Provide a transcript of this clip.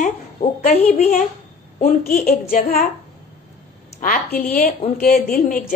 वो कहीं भी हैं, उनकी एक जगह आपके लिए उनके दिल में एक।